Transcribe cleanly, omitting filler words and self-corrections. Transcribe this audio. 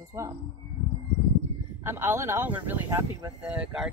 As well. All in all, we're really happy with the garden.